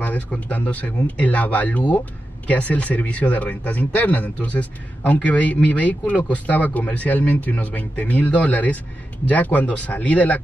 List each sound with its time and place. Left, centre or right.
0.0 s a man's voice: left